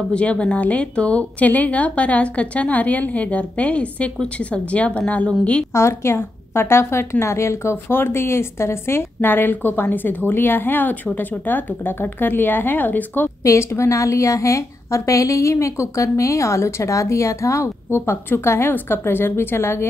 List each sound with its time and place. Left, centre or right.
0.1 s a woman's voice: centre
5.7 s a woman's voice: left
13.4 s a woman's voice: left